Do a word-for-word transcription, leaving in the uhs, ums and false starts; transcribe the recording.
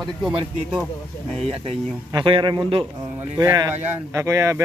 Kapatid ko, umalis dito. Nahihiya sa inyo. Ah, Kuya Raimundo. Oh, maliit Kuya, yan. Ah, Kuya.